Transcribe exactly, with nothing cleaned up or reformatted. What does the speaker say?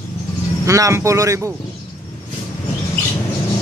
enam puluh ribu.